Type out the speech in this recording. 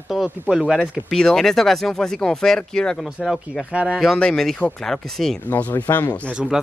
Todo tipo de lugares que pido. En esta ocasión fue así como, Fer, quiero ir a conocer a Aokigahara. ¿Qué onda? Y me dijo, claro que sí, nos rifamos. Es un placer.